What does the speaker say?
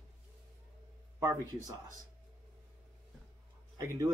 Barbecue sauce. I can do